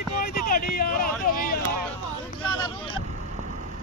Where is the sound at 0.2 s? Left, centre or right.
Left.